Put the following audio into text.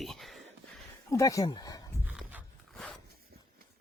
দেখেন।